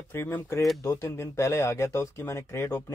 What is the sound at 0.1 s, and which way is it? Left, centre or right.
Speech, left.